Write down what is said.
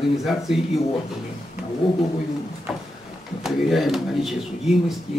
Организации и органы, налоговую, мы проверяем наличие судимости.